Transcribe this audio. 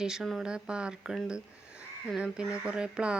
ഇവിടെ പാർക്കുണ്ട്. പിന്നെ കുറേ.